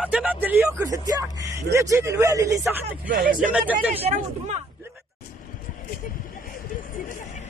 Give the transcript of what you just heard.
تبدل اللي ياكل في تاعك، اللي تجيني الوالي اللي صحتك لما.